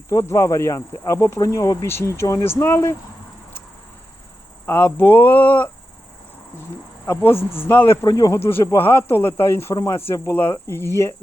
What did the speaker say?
То два варіанти. Або про нього більше нічого не знали, або знали про нього дуже багато, але та інформація була і є.